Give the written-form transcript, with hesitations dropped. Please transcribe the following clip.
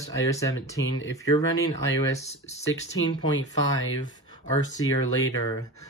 iOS 17. If you're running iOS 16.5 RC or later,